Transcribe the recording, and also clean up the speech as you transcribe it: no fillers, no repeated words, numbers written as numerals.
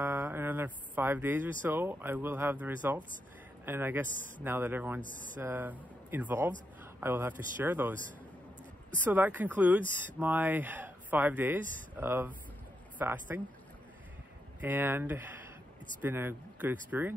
In another 5 days or so, I will have the results. And I guess now that everyone's involved, I will have to share those. So that concludes my 5 days of fasting, and it's been a good experience.